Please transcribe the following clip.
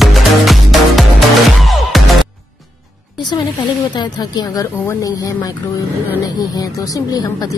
जैसे मैंने पहले भी बताया था कि अगर ओवन नहीं है, माइक्रोवेव नहीं है, तो सिंपली हम पतीले।